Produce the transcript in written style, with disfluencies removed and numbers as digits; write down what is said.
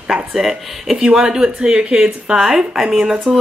That's it. If you want to do it till your kid's 5, I mean, that's a